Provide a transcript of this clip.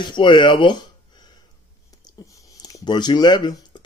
Forever. Verse 11.